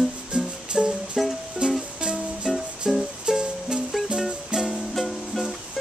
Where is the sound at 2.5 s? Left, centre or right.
Centre.